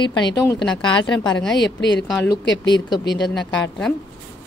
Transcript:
பண்ணிவிட்டு உங்களுக்கு நான் காட்டுறேன் பாருங்கள் எப்படி இருக்கான், லுக் எப்படி இருக்குது அப்படின்றத நான் காட்டுறேன்.